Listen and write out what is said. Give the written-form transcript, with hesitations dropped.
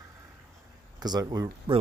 Because we really